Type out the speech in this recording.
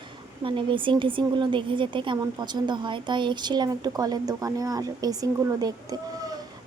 মানে বেসিং টেসিংগুলো দেখে যেতে কেমন পছন্দ হয়। তাই এসেছিলাম একটু কলের দোকানে আর বেসিংগুলো দেখতে।